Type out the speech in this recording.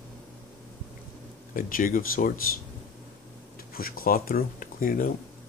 A jig of sorts to push cloth through to clean it out.